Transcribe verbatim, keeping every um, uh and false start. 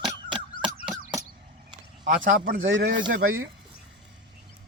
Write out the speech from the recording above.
પાછા પણ જઈ રહ્યો છે ભાઈ.